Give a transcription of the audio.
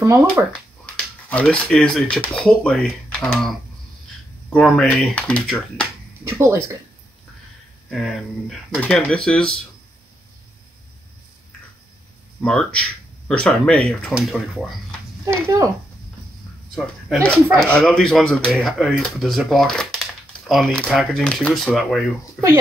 From all over. This is a Chipotle gourmet beef jerky. Chipotle's good. And again, this is May of 2024. There you go. So, and nice and fresh. I love these ones that they put the Ziploc on the packaging too, so that way. Well, yeah.